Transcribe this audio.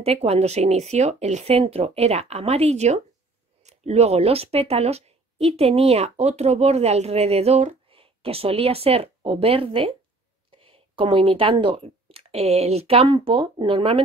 Cuando se inició, el centro era amarillo, luego los pétalos y tenía otro borde alrededor que solía ser o verde, como imitando el campo. Normalmente.